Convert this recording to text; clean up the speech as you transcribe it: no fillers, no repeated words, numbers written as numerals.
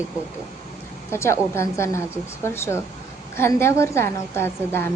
टेकवतो. त्याच्या ओठांचा नाजूक स्पर्श खांद्यावर जाणवताच.